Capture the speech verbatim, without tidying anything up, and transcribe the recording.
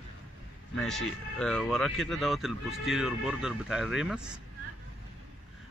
ماشي. آه وراه كده دوت ال posterior border بتاع ال ramus.